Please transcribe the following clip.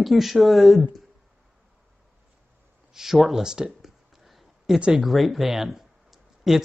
You should shortlist it. It's a great van. It's